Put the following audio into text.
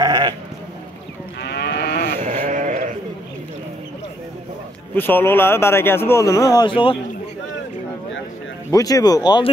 Bu soliqlari barakasi bo'ldimi, Hoji tog'a? Buchi bu oldi.